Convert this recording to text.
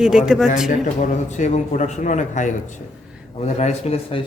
দেখতে পাচ্ছি। গ্রাইন্ডারটা বড় হচ্ছে এবং প্রোডাকশন অনেক হাই হচ্ছে। আমাদের রাইস মিলের সাইজ।